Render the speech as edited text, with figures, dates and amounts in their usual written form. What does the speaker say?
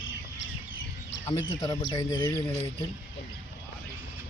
அமைத்து தரப்பட்ட இந்த ரயில்வே நிலையத்தில்.